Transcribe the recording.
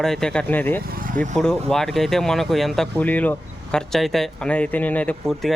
అయితే కట్టినది. ఇప్పుడు వాటికైతే మనకు ఎంత కూలీలు ఖర్చు అవుతాయి అనేది అయితే నేనైతే పూర్తిగా.